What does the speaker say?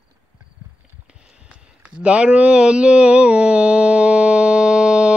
Darulu.